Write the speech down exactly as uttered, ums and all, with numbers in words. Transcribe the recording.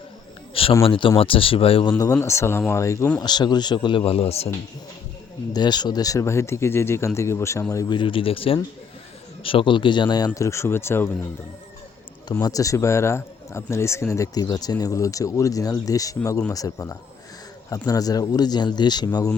সম্মানিত মাছ চাষি ভাই ও বন্ধুগণ, আসসালামু আলাইকুম। আশা করি সকলে ভালো আছেন। দেশ ও দেশের বাহির থেকে যে যেখান থেকে বসে আমার এই ভিডিওটি দেখছেন, সকলকে জানাই আন্তরিক শুভেচ্ছা ও অভিনন্দন। তো মাছ চাষি ভাইয়েরা, আপনারা স্ক্রিনে দেখতেই পাচ্ছেন, এগুলো হচ্ছে অরিজিনাল দেশি মাগুর মাছের পোনা। আপনারা যারা অরিজিনাল দেশি মাগুর